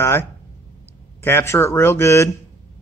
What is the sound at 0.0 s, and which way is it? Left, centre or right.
Speech, centre.